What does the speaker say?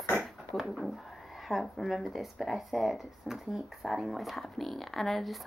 will have remembered this, but I said something exciting was happening, and I just